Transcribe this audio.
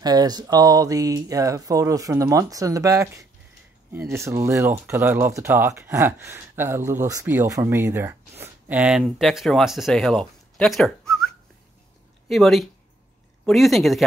Has all the photos from the months in the back. And just a little, because I love to talk, a little spiel from me there. And Dexter wants to say hello. Dexter! Hey, buddy. What do you think of the